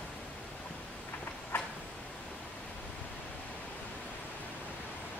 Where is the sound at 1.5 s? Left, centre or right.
Left.